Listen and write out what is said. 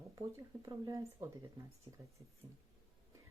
Потяг відправляється о 19:27.